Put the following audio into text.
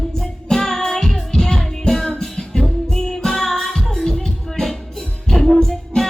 തുഞ്ചത്തായി ഊഞ്ഞാലിടാം. തുമ്പി വാ തുഞ്ചക്കുടത്തി തുഞ്ചത്തായി.